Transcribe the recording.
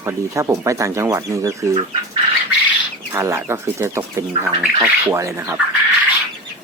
พอดีถ้าผมไปต่างจังหวัดนี่ก็คือ ภาระก็คือจะตกเป็นทางครอบครัวเลยนะครับ